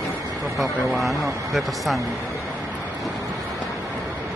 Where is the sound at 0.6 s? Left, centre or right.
Centre.